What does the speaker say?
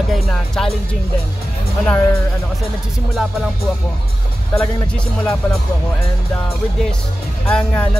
Bagay na challenging din on our ano, kasi nagsisimula pa lang po ako. Talagang nagsisimula pa lang po ako and with this ang